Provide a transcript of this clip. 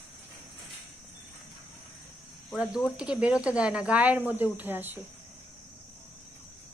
ওরা দৌড় থেকে বেরোতে দেয় না, গায়ের মধ্যে উঠে আসে।